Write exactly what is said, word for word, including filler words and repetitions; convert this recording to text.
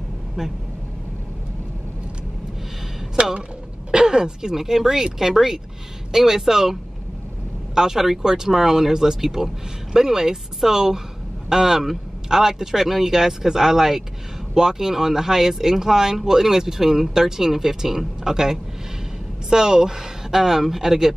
Bye. So, excuse me, I can't breathe, can't breathe. Anyway, so I'll try to record tomorrow when there's less people. But anyways, so um, I like the treadmill, you guys, because I like walking on the highest incline. Well, anyways, between thirteen and fifteen, okay? So, um, at a good